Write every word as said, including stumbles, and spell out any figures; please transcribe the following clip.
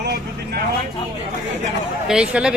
তেইশ হলে।